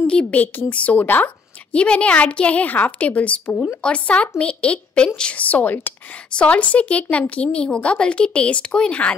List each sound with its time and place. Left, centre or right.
0.0 s a woman's voice: centre